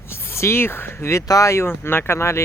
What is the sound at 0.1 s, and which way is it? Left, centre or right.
Speech, left.